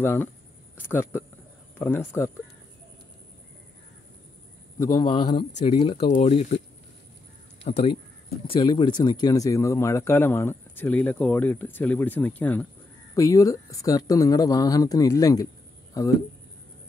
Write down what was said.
അതാണ് സ്കർട്ട്, പറഞ്ഞ സ്കർട്ട്. ഇതിപ്പം വാഹനം ചെടിയിലൊക്കെ ഓടിയിട്ട് അത്രയും ചെളി പിടിച്ച് നിൽക്കുകയാണ് ചെയ്യുന്നത്. മഴക്കാലമാണ്, ചെളിയിലൊക്കെ ഓടിയിട്ട് ചെളി പിടിച്ച് നിൽക്കുകയാണ്. അപ്പോൾ ഈ ഒരു സ്കർട്ട് നിങ്ങളുടെ വാഹനത്തിന് ഇല്ലെങ്കിൽ അത്